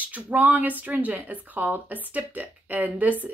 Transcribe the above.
Strong astringent is called a styptic, and this